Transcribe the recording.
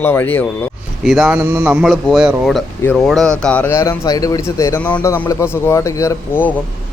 വഴിയേ ഉള്ളൂ. ഇതാണിന്ന് നമ്മൾ പോയ റോഡ്. ഈ റോഡ് കാറുകാരൻ സൈഡ് പിടിച്ച് തരുന്നതുകൊണ്ട് നമ്മളിപ്പോൾ സുഖമായിട്ട് കയറി പോകും.